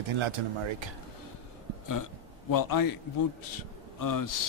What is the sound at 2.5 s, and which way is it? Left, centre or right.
Speech, left.